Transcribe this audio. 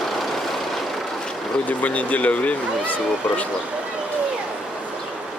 Вроде бы неделя времени всего прошла.